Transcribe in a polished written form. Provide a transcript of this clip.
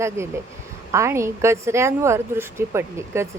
गेले आणि गजऱ्यांवर दृष्टी पडली. गजरे.